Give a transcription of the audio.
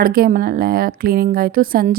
ಅಡುಗೆ ಮನೆಯಲ್ಲ ಕ್ಲೀನಿಂಗ್ ಆಯಿತು. ಸಂಜೆ.